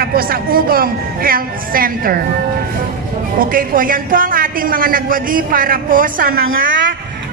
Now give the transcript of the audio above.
Po sa Ugong Health Center. Okay po, yan po ang ating mga nagwagi para po sa mga